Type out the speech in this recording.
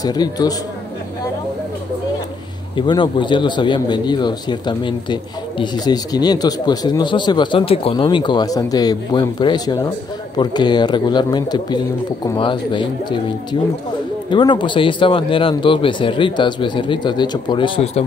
Becerritos. Y bueno, pues ya los habían vendido ciertamente 16,500, pues nos hace bastante económico, bastante buen precio, ¿no? Porque regularmente piden un poco más, 20, 21. Y bueno, pues ahí estaban, eran dos becerritas, de hecho por eso está.